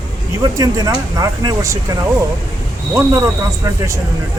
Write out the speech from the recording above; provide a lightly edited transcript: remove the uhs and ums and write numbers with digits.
ಇವತ್ತಿನ ದಿನ ನಾಲ್ಕನೇ ವರ್ಷಕ್ಕೆ ನಾವು ಬೋನ್ marrow transplantation unit.